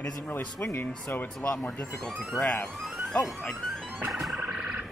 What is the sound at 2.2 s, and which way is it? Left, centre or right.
Speech, centre.